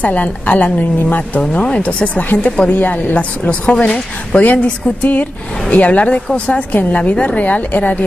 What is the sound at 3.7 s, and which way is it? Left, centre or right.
Speech, left.